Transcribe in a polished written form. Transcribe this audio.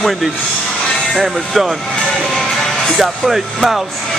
Wendy. Hammer's done. We got Blake, Mouse.